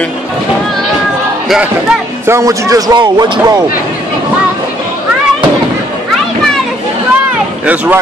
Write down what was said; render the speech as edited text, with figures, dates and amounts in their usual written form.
Tell them what you just rolled. What you roll? I got a strike. That's right.